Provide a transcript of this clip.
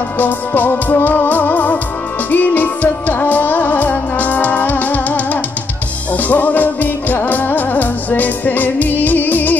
Господ Бог или Сатана? О, хора, ви кажете ми.